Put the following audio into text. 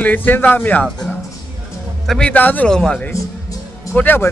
လေစဉ်းစားမရဘူးလား။တမိသားစုလုံးပါလေကိုတယောက်ပဲ။